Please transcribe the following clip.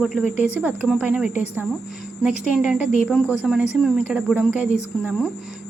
బొట్లు పెట్టేసి బతుకమ్మ పైన పెట్టేస్తాము. నెక్స్ట్ ఏంటంటే దీపం కోసం అనేసి మేము ఇక్కడ బుడంకాయ తీసుకున్నాము.